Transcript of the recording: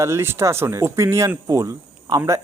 42টা আসনের opinion pole আমরা।